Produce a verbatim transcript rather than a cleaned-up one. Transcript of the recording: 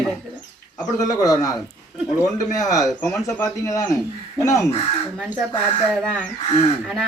அப்படி சொல்லக்கூடாது. ஒரு நாள் உங்களுக்கு ஒன்றுமே ஆகாது. கொமெண்ட்ஸை பார்த்தீங்க தானே? என்ன? மனசை பார்த்ததுதான். ம். ஆனா.